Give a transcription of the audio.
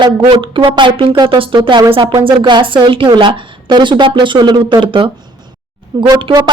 गोट किंवा पायपिंग करत असतो त्यावेळेस आपण जर गळा सैल ठेवला तरी सुद्धा आपलं शोल्डर उतरतं. गोट किंवा